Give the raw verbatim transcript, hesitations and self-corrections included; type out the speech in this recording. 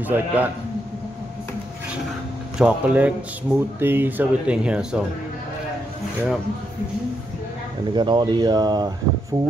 Like that. Chocolate, smoothies, everything here. So, yeah. And they got all the uh, food.